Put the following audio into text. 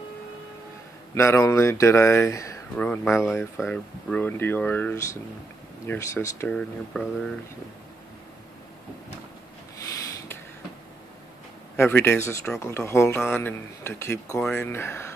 Not only did I ruin my life, I ruined yours and your sister and your brothers. Every day's a struggle to hold on and to keep going.